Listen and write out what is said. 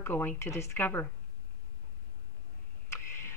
Going to discover.